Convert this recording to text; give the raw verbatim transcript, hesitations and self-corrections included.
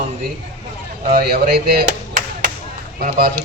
ఉంది. ఆ, ఎవరైతే మన పారిశుద్ధ్య.